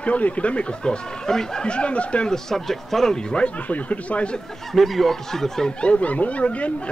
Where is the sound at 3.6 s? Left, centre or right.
Left.